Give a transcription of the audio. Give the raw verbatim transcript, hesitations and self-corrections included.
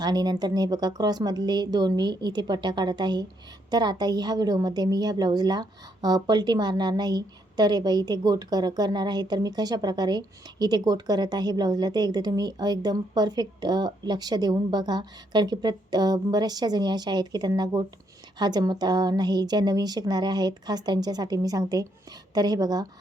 आणि नंतर हे बघा, क्रॉसमधले दोन मी इथे पट्ट्या काढत आहे. तर आता ह्या व्हिडिओमध्ये मी ह्या ब्लाऊजला पलटी मारणार नाही, तर हे बाई इथे गोट कर करणार आहे. तर मी कशा प्रकारे इथे गोट करत आहे ब्लाऊजला ते एकदा तुम्ही एकदम परफेक्ट लक्ष देऊन बघा, कारण की प्रत बऱ्याचशा जणी अशा आहेत की त्यांना गोट हा जमत नाही. ज्या नवीन शिकणाऱ्या आहेत खास त्यांच्यासाठी मी सांगते. तर हे बघा.